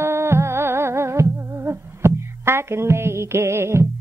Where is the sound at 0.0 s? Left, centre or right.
Right.